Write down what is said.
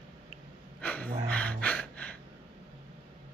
Wow.